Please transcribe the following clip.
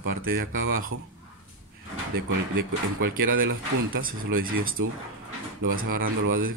Parte de acá abajo, en cualquiera de las puntas, eso lo decides tú, lo vas agarrando, lo vas